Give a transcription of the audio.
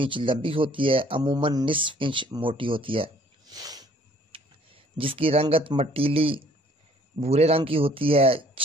Inch लंबी होती है, अमूमन निस्फ इंच मोटी होती है, जिसकी रंगत मटीली भूरे रंग की होती है।